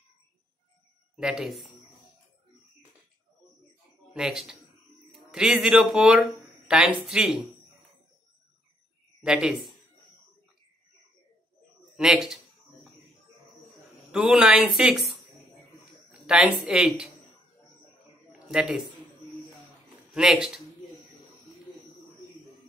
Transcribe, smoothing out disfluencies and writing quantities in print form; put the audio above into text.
That is. Next, 304 times 3, that is. Next, 296 times 8, that is. Next.